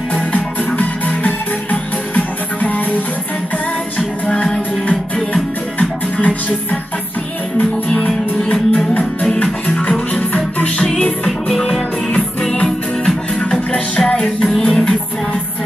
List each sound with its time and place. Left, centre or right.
0.1 s music: left
4.8 s music: left
8.4 s music: left
11.2 s music: centre